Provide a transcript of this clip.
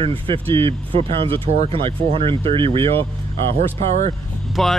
450 foot-pounds of torque and like 430 wheel horsepower. But